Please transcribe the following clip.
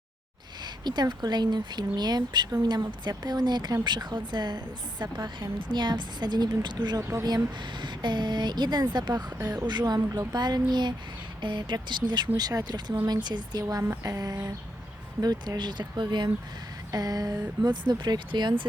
Witam w kolejnym filmie. Przypominam, opcja pełny ekran. Przychodzę z zapachem dnia. W zasadzie nie wiem, czy dużo opowiem. Jeden zapach użyłam globalnie. Praktycznie też mój szal, który w tym momencie zdjęłam, był też, że tak powiem, mocno projektujący.